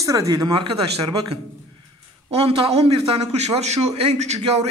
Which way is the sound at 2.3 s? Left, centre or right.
Centre.